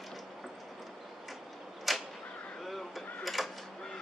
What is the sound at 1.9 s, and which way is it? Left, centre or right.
Arrow, centre.